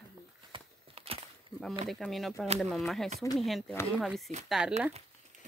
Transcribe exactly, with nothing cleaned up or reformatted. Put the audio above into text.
Vamos de camino para donde mamá Jesús, mi gente. Vamos a visitarla.